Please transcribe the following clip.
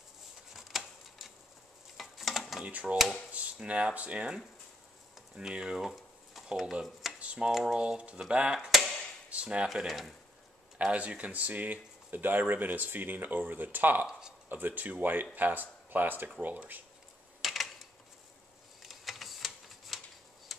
And each roll snaps in, and you pull the small roll to the back, snap it in. As you can see, the dye ribbon is feeding over the top of the two white plastic rollers.